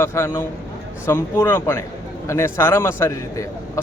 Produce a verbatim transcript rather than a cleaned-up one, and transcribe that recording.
દવાખાનું સંપૂર્ણપણે અને સારામાં સારી રીતે.